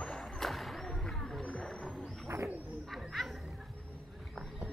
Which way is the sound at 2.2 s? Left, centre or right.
Right.